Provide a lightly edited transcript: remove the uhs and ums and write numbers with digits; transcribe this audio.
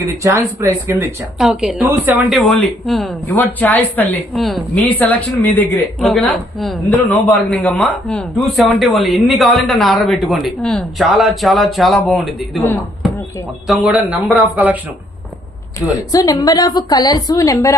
ఇది chance price కింద ఇచ్చా. 270 only. Your choice తల్లి, మీ సెలక్షన్ మీ దగ్గరే, ఓకేనా? ఇందులో నో బార్గెనింగ్ అమ్మా. 270 ఓన్లీ. ఎన్ని కావాలంటే నా ఆర్డర్ పెట్టుకోండి. చాలా చాలా చాలా బాగుంటుంది. ఇదిగోమ్మా, మొత్తం కూడా number of collection ఇదిగోండి. So number of colours, number.